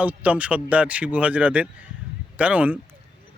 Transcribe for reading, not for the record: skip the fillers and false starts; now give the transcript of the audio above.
উত্তম সর্দার, শিবু হাজরাদের? কারণ